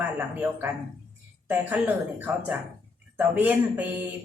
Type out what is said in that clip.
บ้านหลังเดียวกัน แต่คัลเลอร์เนี่ยเขาจะตระเวนไป